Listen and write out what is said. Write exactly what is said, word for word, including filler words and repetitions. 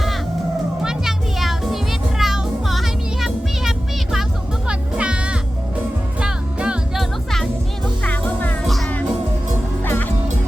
ม่วนอย่างเดียวชีวิตเราขอให้มี happy happy ความสุขทุกคนจ้า เจ้าเจ้าเจ้าลูกสาวอยู่นี่ลูกสาวก็มาจ้า ลูกสาว